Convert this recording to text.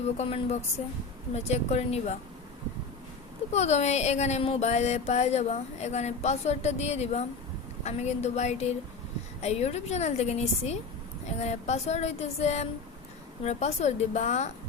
Comment বক্সে, তোমরা check করে নিবা। তো প্রথমে এখানে মোবাইলে পাওয়া যাবা, এখানে পাসওয়ার্ডটা দিয়ে দিবা। আমি কিন্তু বাড়িটির ইউটিউব চ্যানেল থেকে নিচ্ছি। এখানে পাসওয়ার্ড হইতেছে, তোমরা পাসওয়ার্ড দিবা।